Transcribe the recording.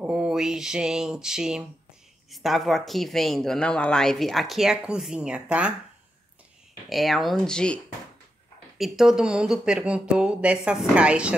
Oi, gente. Estava aqui vendo, não a live. Aqui é a cozinha, tá? É aonde... E todo mundo perguntou dessas caixas.